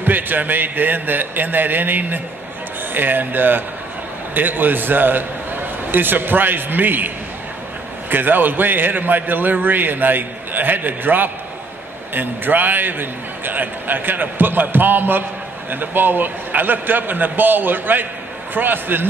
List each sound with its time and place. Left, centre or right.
0.0 s a man's voice: right
8.1 s a man's voice: right